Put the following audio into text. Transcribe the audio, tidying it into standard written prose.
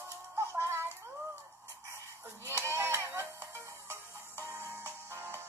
Yes.